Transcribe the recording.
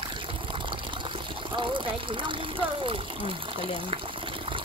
Ồ, để chị nông đi cơ. Ừ, cái liền.